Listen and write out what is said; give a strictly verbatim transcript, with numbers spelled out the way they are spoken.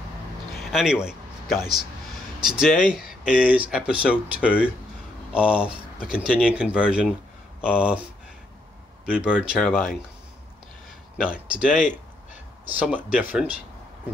Anyway, guys, today is episode two of the continuing conversion of Bluebird Cherabang. Now, today, somewhat different.